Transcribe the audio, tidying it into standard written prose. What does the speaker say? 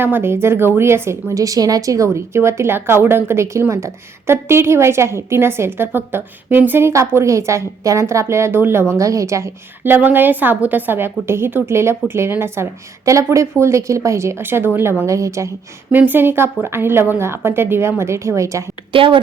मध्ये जर गौरी असेल, म्हणजे शेणाची गौरी किंवा तिला काऊडंक देखील म्हणतात, तर ती ठेवायची आहे. ती नसेल तर फक्त भीमसेनी कापूर घ्यायचा आहे. त्यानंतर आपल्याला 2 लवंगा घ्यायच्या आहे. लवंगा या साबूत असाव्या, कुठेही तुटलेल्या फुटलेल्या नसाव्या. त्याला पुढे फूल देखील पाहिजे. अशा 2 लवंगा घ्यायच्या आहे. भीमसेनी कापूर आणि लवंगा आपण त्या दिव्यामध्ये ठेवायच्या आहे. त्यावर.